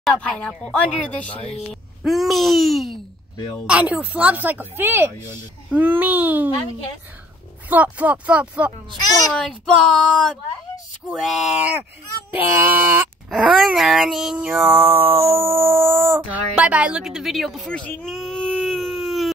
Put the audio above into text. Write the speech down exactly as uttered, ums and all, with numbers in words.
A pineapple under the sheet. Me. Build And who flops like a fish? Me. Flop, flop, flop, flop. SpongeBob Square Pants. Bye bye. Look at the video before she.